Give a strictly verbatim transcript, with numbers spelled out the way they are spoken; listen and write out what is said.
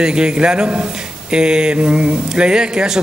Quede claro. Eh, la idea es que haya